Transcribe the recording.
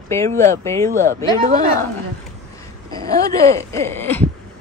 पेड़ुआ पेड़ुआ पेड़ुआ। अरे।